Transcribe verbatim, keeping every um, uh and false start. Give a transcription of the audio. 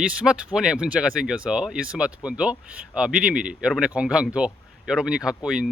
이 스마트폰에 문제가 생겨서 이 스마트폰도 어, 미리미리 여러분의 건강도 여러분이 갖고 있는.